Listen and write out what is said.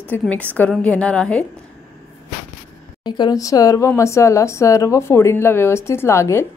Mix करून घेणार आहेत, जेणेकरून सर्व मसाला सर्व फोडींना व्यवस्थित लागेल.